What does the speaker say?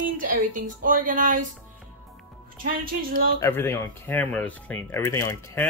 Everything's organized. We're trying to change the look. Everything on camera is clean. Everything on camera.